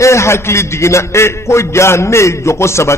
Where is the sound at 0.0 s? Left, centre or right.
Left.